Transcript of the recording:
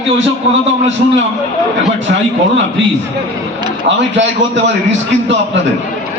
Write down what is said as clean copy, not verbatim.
ওইসব কথা তো আমরা শুনলাম, একবার ট্রাই করো না প্লিজ। আমি ট্রাই করতে পারি, রিস্ক কিন্তু আপনাদের।